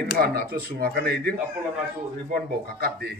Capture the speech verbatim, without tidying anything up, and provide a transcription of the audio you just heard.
Khan na chu sunga ka nei ding apolanga chu ribbon bo ka kat di.